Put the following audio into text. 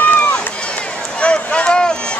Go, come on!